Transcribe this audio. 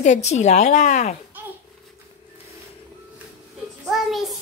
点起来啦！我没。